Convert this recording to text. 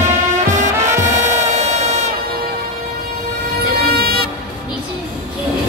背番号29。